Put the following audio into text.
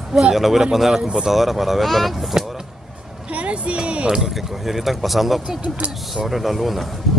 Ya la voy a poner a la computadora para verlo en la computadora. Algo que cogí ahorita pasando sobre la luna.